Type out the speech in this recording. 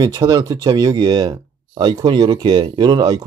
차단을 터치하면 여기에 아이콘이 이렇게 이런 아이콘.